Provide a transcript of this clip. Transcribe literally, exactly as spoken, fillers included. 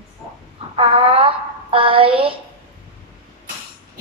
R A.